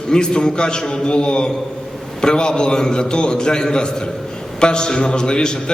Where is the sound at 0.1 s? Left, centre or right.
Left.